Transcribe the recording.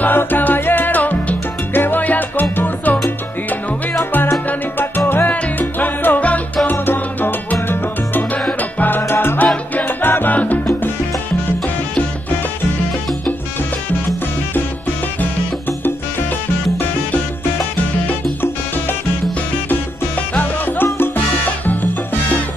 Caballero, que voy al concurso y no miro para atrás ni para coger impulso. Vengan todos los buenos soneros para ver quién da más. Sabrosón.